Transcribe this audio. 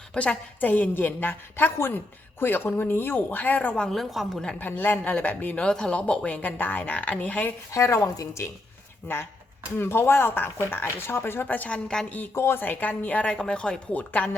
เพราะฉะนั้นใจเย็นๆนะ ถ้าคุณคุยกับคนคนนี้อยู่ให้ระวังเรื่องความหุนหันพลันแล่นอะไรแบบนี้เนอะทะเลาะเบาะแวงกันได้นะ อันนี้ให้ระวังจริง ๆ นะเพราะว่าเราต่างคนต่างอาจจะชอบประชดประชันกันอีโก้ใส่กันมีอะไรก็ไม่ค่อยพูดกัน